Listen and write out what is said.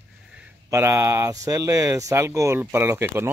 Para hacerles algo para los que conocen.